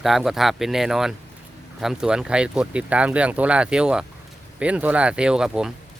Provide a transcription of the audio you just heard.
ตามก็ทาบเป็นแน่นอน ทำสวนใครกดติดตามเรื่องโซล่าเซลล์ก็เป็นโซล่าเซลล์ครับผม